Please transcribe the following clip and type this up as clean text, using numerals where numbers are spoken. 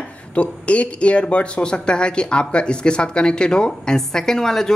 तो एक ईयरबड्स हो सकता है कि आपका इसके साथ कनेक्टेड हो एंड सेकंड वाला जो